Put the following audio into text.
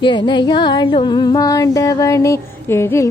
எனையாளும் ஆண்டவனே எழில்.